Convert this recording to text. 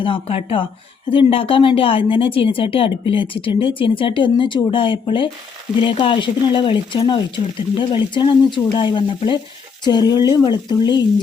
നോക്കാം കേട്ടോ. ഇത് ഉണ്ടാക്കാൻ വേണ്ടി ആദ്യം തന്നെ ചീനച്ചട്ടി അടുപ്പിൽ വെച്ചിട്ടുണ്ട്. ചീനച്ചട്ടി ഒന്ന് ചൂടായപ്പോൾ ഇതിലേക്ക് ആവശ്യത്തിനുള്ള വെളിച്ചെണ്ണ ഒഴിച്ചു കൊടുത്തിട്ടുണ്ട്. വെളിച്ചെണ്ണ ഒന്ന് ചൂടായി വന്നപ്പോൾ ചെറിയുള്ളിയും വെളുത്തുള്ളി ഇഞ്ചി.